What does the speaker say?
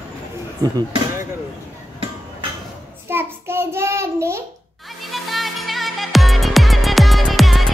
Subscribe చేయండి.